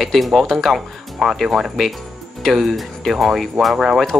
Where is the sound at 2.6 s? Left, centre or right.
Centre.